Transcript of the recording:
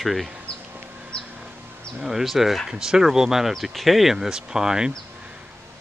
Tree. Now, there's a considerable amount of decay in this pine.